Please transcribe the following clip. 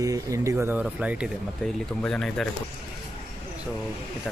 ಇಂಡಿಗೋದವರ flight ಇದೆ ಮತ್ತು ಇಲ್ಲಿ ತುಂಬ ಜನ ಇದ್ದಾರೆ. ಸೊ ಈ ಥರ.